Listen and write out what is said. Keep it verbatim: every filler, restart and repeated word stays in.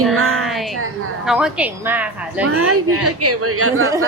มาก ใช่ค่ะ น้องก็เก่งมากค่ะเรื่องนี้ ไม่พี่ก็เก่งเหมือนกันแบบ